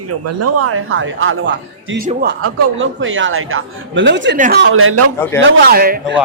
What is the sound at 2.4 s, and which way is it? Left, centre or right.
A man's voice, right.